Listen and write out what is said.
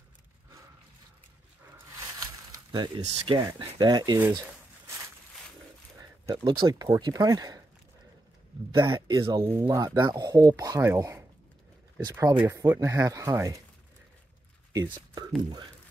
That is scat. That looks like porcupine. That is a lot. That whole pile is probably a foot and a half high. Is poo.